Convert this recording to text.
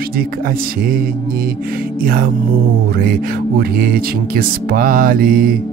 Дождик осенний, и амуры у реченьки спали.